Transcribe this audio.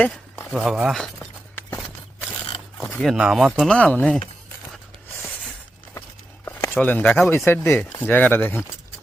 বাবা, নামা তো না, মানে চলেন দেখাবো এই সাইড দিয়ে জায়গাটা দেখেন।